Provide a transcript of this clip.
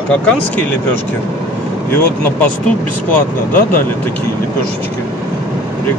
Кокандские лепешки. И вот на посту бесплатно, да, дали такие лепешечки.